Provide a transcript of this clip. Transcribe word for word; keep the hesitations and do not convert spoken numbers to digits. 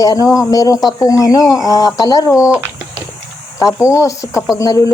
Ano, meron ka pong ano, ah, kalaro. Tapos kapag nalulungkot